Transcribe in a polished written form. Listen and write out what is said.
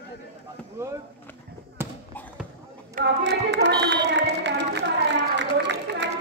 काफी अच्छे शॉट मारे जाते हैं।